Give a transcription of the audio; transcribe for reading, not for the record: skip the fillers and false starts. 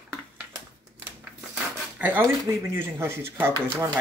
I always believe in using Hershey's cocoa. It's one of my